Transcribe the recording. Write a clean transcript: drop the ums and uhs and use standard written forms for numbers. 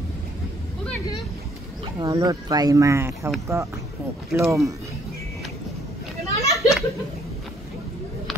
พอรถไฟมาเขาก็หุบร่ม